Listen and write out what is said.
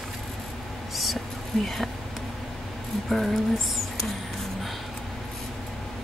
So we have Burleson.